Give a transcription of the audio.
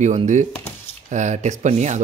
வந்து டெஸ்ட் பண்ணி.